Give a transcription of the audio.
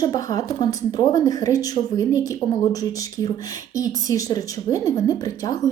Багато концентрованих речовин, які омолоджують шкіру. І ці ж речовини, вони притягують.